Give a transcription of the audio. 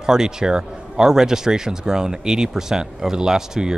Party chair, our registration's grown 80% over the last 2 years.